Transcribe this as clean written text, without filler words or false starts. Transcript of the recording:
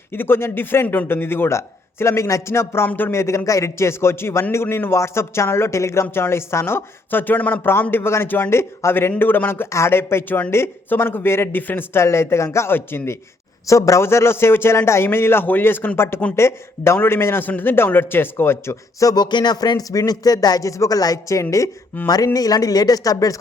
ఇది కొంచెం డిఫరెంట్ ఉంటుంది ఇది కూడా. సో ఇలా మీకు నచ్చిన ప్రాంప్ట్ మీరు అయితే కనుక ఎడిట్ చేసుకోవచ్చు. ఇవన్నీ కూడా నేను వాట్సాప్ ఛానల్లో, టెలిగ్రామ్ ఛానల్లో ఇస్తాను. సో చూడండి, మనం ప్రాంప్ట్ ఇవ్వగానే చూడండి, అవి రెండు కూడా మనకు యాడ్ అయిపోయి చూడండి. సో మనకు వేరే డిఫరెంట్ స్టైల్ అయితే కనుక వచ్చింది. సో బ్రౌజర్లో సేవ్ చేయాలంటే ఆ ఇమేజ్ ఇలా హోల్డ్ చేసుకుని పట్టుకుంటే డౌన్లోడ్ ఇమేజ్ అని ఉంటుంది, డౌన్లోడ్ చేసుకోవచ్చు. సో ఓకేనా ఫ్రెండ్స్, వీడియో నచ్చితే దయచేసి ఒక లైక్ చేయండి. మరిన్ని ఇలాంటి లేటెస్ట్ అప్డేట్స్.